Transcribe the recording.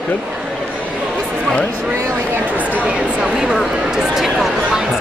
Good. This is what he's really interested in, so we were just tickled to find.